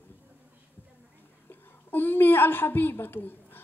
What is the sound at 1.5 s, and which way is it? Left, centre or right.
A woman's voice, left.